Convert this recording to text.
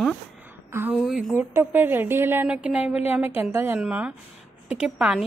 ଆଉ ଇ ଗୁଡ଼ଟା ପୁରା ରେଡ଼ି ହେଲାନ କି ନାଇଁ ବୋଲି ଆମେ କେନ୍ତା ଜାନ୍ମା? ଟିକେ ପାନି।